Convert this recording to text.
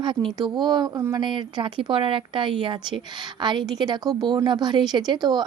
ভাগ্নি, তবুও মানে রাখি পরার একটা ইয়ে আছে। আর এদিকে দেখো বোন আবার এসেছে, তো।